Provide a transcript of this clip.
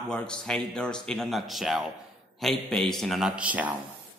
Works Haters in a nutshell. Hatebase in a nutshell.